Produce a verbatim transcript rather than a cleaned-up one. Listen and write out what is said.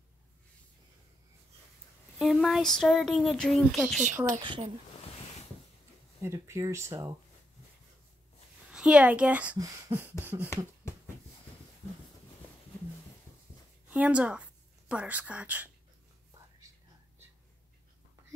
Am I starting a Dreamcatcher collection? It appears so. Yeah, I guess. Hands off, Butterscotch. Butterscotch.